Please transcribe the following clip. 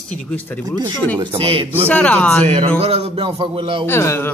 Di questa rivoluzione Sì, 2.0, saranno ancora dobbiamo fare quella 1.